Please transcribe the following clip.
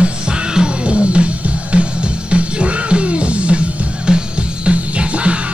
Sound. Drums. Guitar.